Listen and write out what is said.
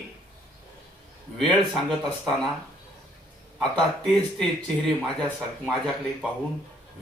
वेळ सांगत असताना आता तेच ते चेहरे माझ्याकडे पाहून.